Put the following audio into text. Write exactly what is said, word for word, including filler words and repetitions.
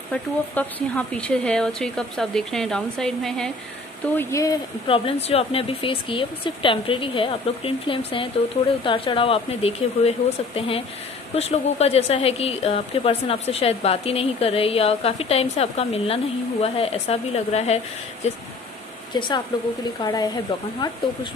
पर two of cups यहाँ पीछे है और थ्री कप्स आप देख रहे हैं डाउन साइड में है। तो ये प्रॉब्लम्स जो आपने अभी फेस की है वो सिर्फ टेम्प्रेरी है। आप लोग ट्विन फ्लेम्स हैं तो थोड़े उतार चढ़ाव आपने देखे हुए हो सकते हैं। कुछ लोगों का जैसा है कि आपके पर्सन आपसे शायद बात ही नहीं कर रहे या काफ़ी टाइम से आपका मिलना नहीं हुआ है, ऐसा भी लग रहा है। जैस, जैसा आप लोगों के लिए कार्ड आया है ब्रोकन हार्ट, तो कुछ।